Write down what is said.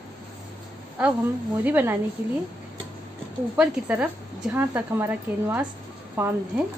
अब हम मोरी बनाने के लिए ऊपर की तरफ जहाँ तक हमारा कैनवास फॉर्म है।